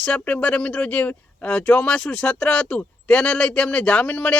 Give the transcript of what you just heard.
સપ્ટેમ્બરે મિત્રો જે ચોમાસું સત્ર હતું તેને લઈ તેમને જામીન મળ્યા.